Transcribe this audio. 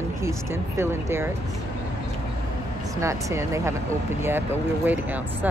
In Houston, Phil and Derek's. It's not 10, they haven't opened yet, but we're waiting outside.